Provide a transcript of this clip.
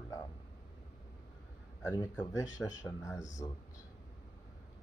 אני מקווה שהשנה הזאת.